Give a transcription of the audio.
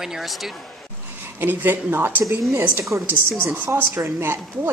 When you're a student. An event not to be missed, according to Susan Foster and Matt Boyd.